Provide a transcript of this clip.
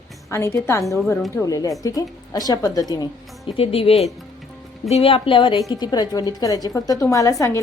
आणि इथे तांदूळ भरून ठेवलेले आहेत. ठीक आहे, अशा पद्धतीने इथे दिवे आहेत. दिवे आपल्यावर आहे किती प्रज्वलित करायचे. फक्त तुम्हाला सांगेल.